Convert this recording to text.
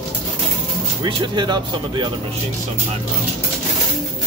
We should hit up some of the other machines sometime, though.